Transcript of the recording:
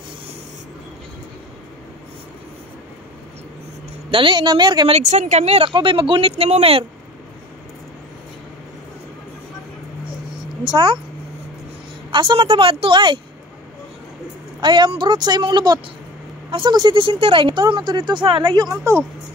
Dali na, Mer, kay maligsan ka, Mer. Ako ba'y magunit ni mo, Mer? Unsa? Asa man ta maadto ay? Ay, ambrot sa imong lubot. Asa mag city center ay? Turo man to dito sa layo man to.